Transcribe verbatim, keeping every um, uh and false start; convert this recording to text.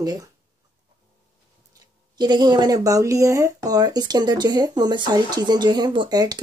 ये देखें, ये मैंने बाउल लिया है और इसके अंदर जो है वो मैं सारी चीज़ें जो हैं वो ऐड।